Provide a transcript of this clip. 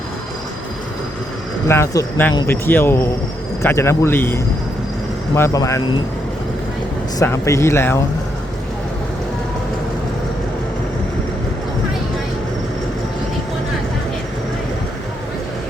ล่าสุดนั่งไปเที่ยวกาญจนบุรี เมื่อประมาณ 3 ปีที่แล้ว